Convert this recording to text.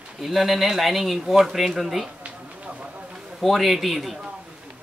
ఇల్లోనే lining ఇంకొకటి print ఉంది. 480 ఇది.